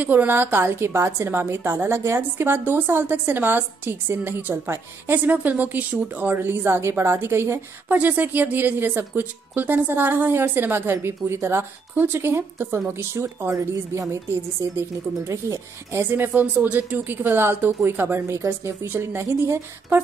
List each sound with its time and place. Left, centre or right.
0.0 s a woman's voice: right
7.9 s a woman's voice: right